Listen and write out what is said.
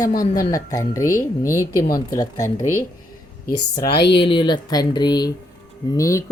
మందున్న తండ్రి, నీతిమంతుల తండ్రి, ఇశ్రాయేలీయుల తండ్రి, నీకు.